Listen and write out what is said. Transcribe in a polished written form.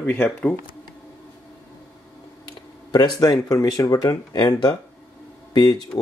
We have to press the information button and the page.